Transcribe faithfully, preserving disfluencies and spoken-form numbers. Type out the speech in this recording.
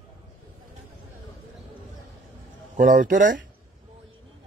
¿Con la doctora, eh?